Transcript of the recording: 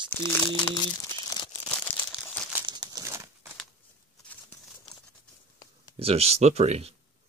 Stitch. These are slippery.